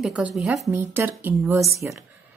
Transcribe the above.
Because we have meter inverse here.